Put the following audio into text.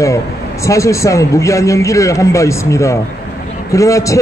사실상 무기한 연기를 한 바 있습니다. 그러나